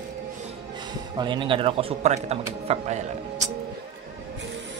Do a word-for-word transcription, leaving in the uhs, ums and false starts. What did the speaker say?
Kalau ini nggak ada rokok super, kita pakai vape aja lah.